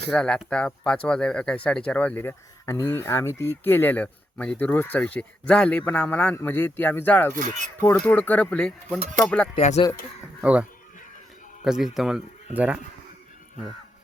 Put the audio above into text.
उशीर आला. आत्ता 5 वाजाय काय 4:30 वाजले त्या आणि आम्ही ती केलेलं म्हणजे ते रोजचा विषय झाले, पण आम्हाला म्हणजे ती आम्ही जाळाव केली, थोडं थोडं करपले पण टॉप लागते असं. हो का, कसं दिसतं मला जरा हो.